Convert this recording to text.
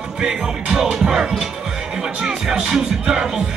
Big homie blow purple. In my jeans, house shoes and thermal.